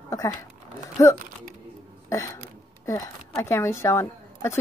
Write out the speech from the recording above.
Okay. I can't reach that one. Let's